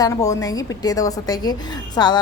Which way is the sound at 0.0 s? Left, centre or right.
Centre.